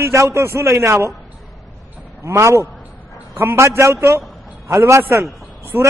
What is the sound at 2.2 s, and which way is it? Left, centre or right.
A man's voice, right.